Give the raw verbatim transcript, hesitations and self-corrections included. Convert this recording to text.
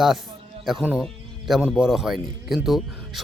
গাছ এখনও তেমন বড় হয়নি, কিন্তু।